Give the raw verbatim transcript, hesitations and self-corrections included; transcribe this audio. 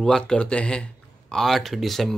शुरुआत करते हैं आठ दिसंबर।